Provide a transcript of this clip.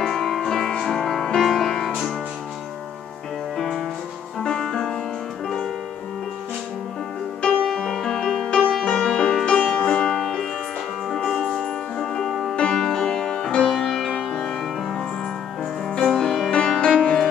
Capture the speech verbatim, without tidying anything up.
(no speech)